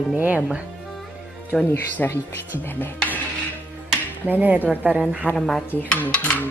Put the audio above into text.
Нэ юм. Жони ихсээр идэх чинь байна. Манай дурдаар энэ хар маж ийхэн.